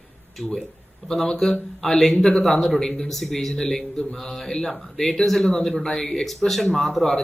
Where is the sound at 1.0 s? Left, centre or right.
Centre.